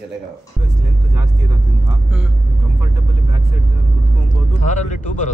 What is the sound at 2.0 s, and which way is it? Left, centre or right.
Speech, centre.